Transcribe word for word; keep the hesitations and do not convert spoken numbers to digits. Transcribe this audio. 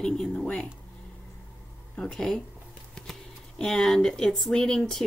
In the way. Okay? And it's leading to